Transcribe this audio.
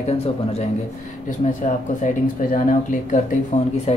Icons open हो जाएंगे, जिसमें से आपको सेटिंग्स पे जाना है और क्लिक करते ही फ़ोन की सेटिंग।